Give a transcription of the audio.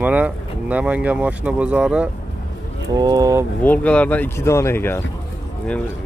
Mana Namangan mashina bozori. Hop, Volgalardan 2 dona ekan. Men.